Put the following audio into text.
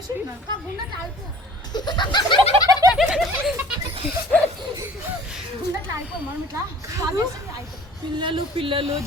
పిల్లలు పిల్లలు.